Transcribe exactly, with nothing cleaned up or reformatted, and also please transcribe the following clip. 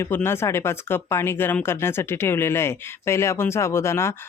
पुन्हा साडेपाच कप पाणी गरम करण्यासाठी ठेवलेलं आहे. पहिले आपण साबुदाणा.